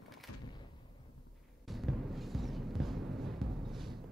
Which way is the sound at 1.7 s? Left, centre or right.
Centre.